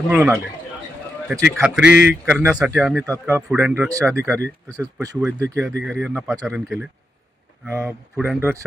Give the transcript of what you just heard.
मिळून आले. त्याची खात्री करण्यासाठी आम्ही तात्काळ फूड अँड ड्रग्सचे अधिकारी तसेच पशुवैद्यकीय अधिकारी यांना पाचारण केले. Food and drugs.